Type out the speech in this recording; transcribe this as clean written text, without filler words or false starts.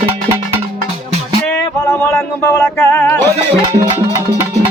பல வழங்கும் வழக்க.